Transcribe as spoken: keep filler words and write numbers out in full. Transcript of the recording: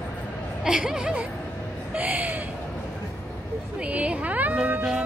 Say hi.